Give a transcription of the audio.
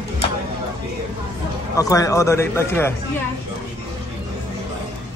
Okay, order ដូចគ្នា Yeah.